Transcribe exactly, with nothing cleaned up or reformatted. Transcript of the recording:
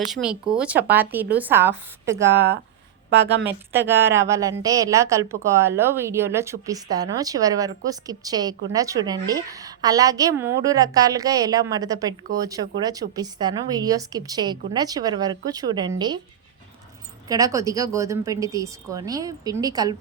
రోజు మీకు చపాతీలు సాఫ్ట్గా బాగా మెత్తగా రావాలంటే ఎలా కలుపుకోవాలో వీడియోలో చూపిస్తాను. చివరి వరకు స్కిప్ చేయకుండా చూడండి. అలాగే మూడు రకాలుగా ఎలా మడత పెట్టుకోవచ్చో కూడా చూపిస్తాను. వీడియో స్కిప్ చేయకుండా చివరి వరకు చూడండి. ఇక్కడ కొద్దిగా గోధుమ పిండి తీసుకొని పిండి కలుపు.